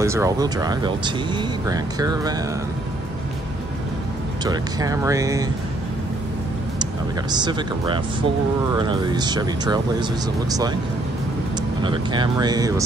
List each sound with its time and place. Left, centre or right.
0.0 s speech: centre
4.5 s speech: centre
6.8 s speech: centre
11.8 s speech: centre